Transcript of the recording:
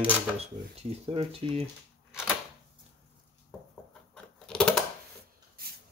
There goes with T30.